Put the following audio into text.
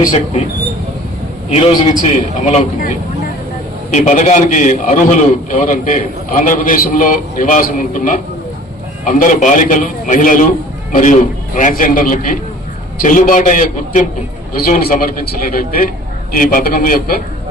శక్తి ఈ రోజు నుంచి అమలవుతుంది. ఈ పథకానికి అర్హులు ఎవరంటే ఆంధ్రప్రదేశ్లో నివాసం ఉంటున్న అందరు బాలికలు, మహిళలు మరియు ట్రాన్స్జెండర్లకి చెల్లుబాటు అయ్యే గుర్తింపు రుజువును సమర్పించినట్లయితే ఈ పథకం యొక్క